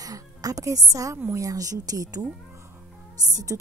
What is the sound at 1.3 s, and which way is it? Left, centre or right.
Speech, right.